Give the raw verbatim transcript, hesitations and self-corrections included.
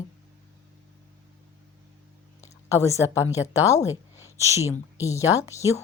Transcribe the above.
А ви запам'ятали, чим і як їх